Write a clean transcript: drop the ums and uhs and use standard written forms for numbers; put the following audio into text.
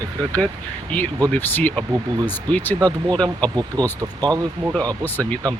Ракет, і вони всі або були збиті над морем, або просто впали в море, або самі там.